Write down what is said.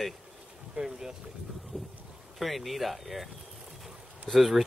Very majestic. Pretty neat out here. This is